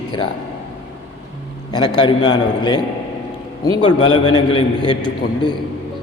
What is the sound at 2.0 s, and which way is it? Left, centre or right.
Speech, centre.